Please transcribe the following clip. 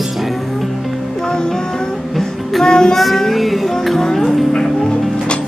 Mama.